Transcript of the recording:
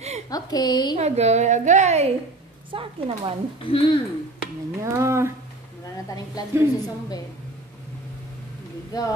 Okay. Agay, agay. Sa akin naman. Ano nyo? Wala na tayong Plant versus Zombie. Here we go.